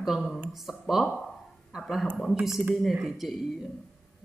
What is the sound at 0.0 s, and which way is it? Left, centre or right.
Speech, centre.